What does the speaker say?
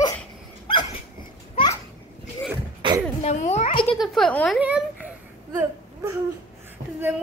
The more I get to put on him, the